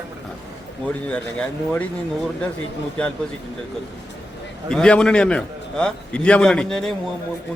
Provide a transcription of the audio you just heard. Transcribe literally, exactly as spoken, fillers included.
മോഡി വരണമെങ്കിൽ. മോഡി ഇനി നൂറിന്റെ സീറ്റ്, നൂറ്റി നാൽപ്പത് സീറ്റിന്റെ അടുത്ത്. ഇന്ത്യ മുന്നണി തന്നെയോ? ആ? ഇന്ത്യ മുന്നണി. മുന്നണി. മു- മു-.